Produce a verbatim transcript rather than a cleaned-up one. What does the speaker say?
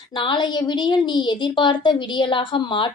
நாளைய விடியல் நீ எதிர்பார்த்த விடியலாக.